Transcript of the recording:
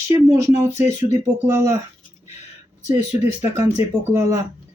Ще можна оце сюди поклала, це сюди в стакан цей поклала.